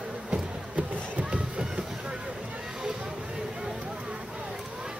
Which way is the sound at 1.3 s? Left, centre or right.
Right.